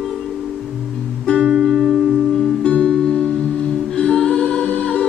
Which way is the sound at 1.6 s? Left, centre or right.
Centre.